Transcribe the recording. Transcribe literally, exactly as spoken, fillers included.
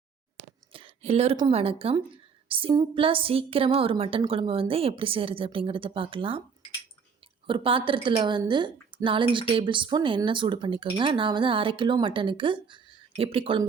எல்லோருக்கும் வணக்கம். சிம்பிளாக சீக்கிரமாக ஒரு மட்டன் குழம்பு வந்து எப்படி செய்கிறது அப்படிங்கிறத பார்க்கலாம். ஒரு பாத்திரத்தில் வந்து நாலஞ்சு டேபிள் ஸ்பூன் எண்ணெய் சூடு பண்ணிக்கோங்க. நான் வந்து அரை கிலோ மட்டனுக்கு எப்படி குழம்பு.